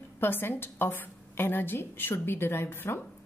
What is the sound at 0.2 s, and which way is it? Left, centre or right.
A woman's voice, left.